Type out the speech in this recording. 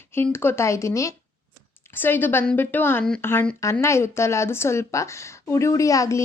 ಹಿಂಡ್ಕೋತಾ ಇದ್ದೀನಿ. ಸೊ ಇದು ಬಂದುಬಿಟ್ಟು ಅನ್ನ ಇರುತ್ತಲ್ಲ, ಅದು ಸ್ವಲ್ಪ ಉಡಿ ಉಡಿ ಆಗಲಿ.